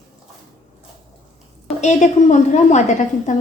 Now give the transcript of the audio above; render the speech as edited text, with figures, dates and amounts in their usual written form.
তো এই দেখুন বন্ধুরা, ময়দাটা কিন্তু আমি